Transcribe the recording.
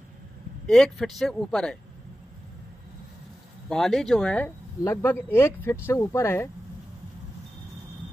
1 feet से ऊपर है। बाली जो है लगभग 1 फीट से ऊपर है।